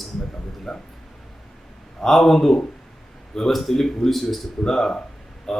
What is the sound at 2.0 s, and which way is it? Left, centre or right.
Speech, centre.